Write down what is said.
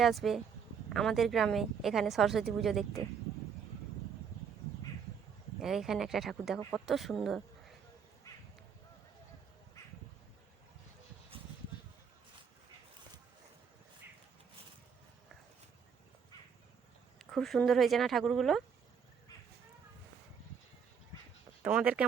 আসবে আমাদের গ্রামে এখানে সরস্বতী পুজো দেখতে। এখানে একটা ঠাকুর দেখো কত সুন্দর। খুব সুন্দর হয়েছে না ঠাকুরগুলো? তোমাদের?